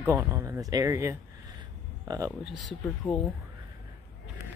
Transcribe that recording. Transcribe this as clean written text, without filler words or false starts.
Going on in this area, which is super cool.